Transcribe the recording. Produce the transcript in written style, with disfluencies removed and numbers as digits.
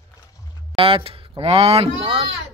Come on.